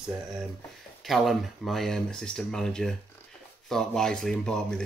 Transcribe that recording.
Callum, my assistant manager, thought wisely and bought me this.